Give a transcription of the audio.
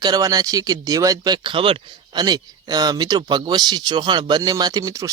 કરવાના છીએ કે દેવાયતભાઈ ખવડ અને મિત્રો ભગવતસિંહ ચૌહાણ બંનેમાંથી મિત્રો.